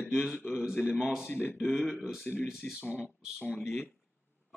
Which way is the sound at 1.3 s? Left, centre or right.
Left.